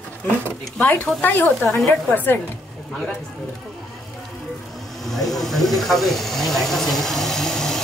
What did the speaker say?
Bite होता ही होता 100%। नहीं दिखावे। नहीं, लाइट।